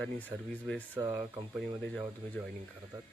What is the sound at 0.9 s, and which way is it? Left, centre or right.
Speech, centre.